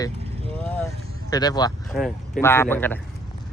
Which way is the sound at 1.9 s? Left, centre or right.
Centre.